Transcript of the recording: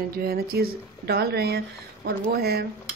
जो है ना चीज़ डाल रहे हैं और वो है।